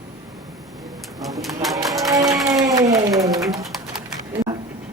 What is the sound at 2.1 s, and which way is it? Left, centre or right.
Music, centre.